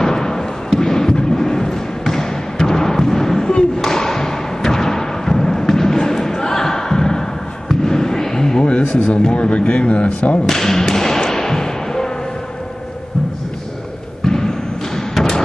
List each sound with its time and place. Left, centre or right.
0.0 s a sound: centre
8.6 s a sound: left
9.3 s speech: left
10.4 s thump: centre
14.2 s basketball bounce: centre
15.0 s thump: centre